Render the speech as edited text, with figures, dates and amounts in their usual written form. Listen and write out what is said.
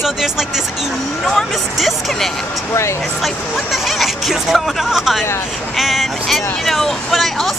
So there's like this enormous disconnect. Right. It's like, what the heck is going on? Yeah. And you know, but I also